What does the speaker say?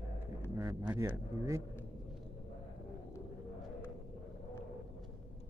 Maria Aguirre.